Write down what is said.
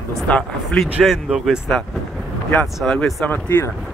Sta affliggendo questa piazza da questa mattina.